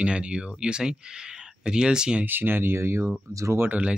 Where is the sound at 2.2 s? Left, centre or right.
Right.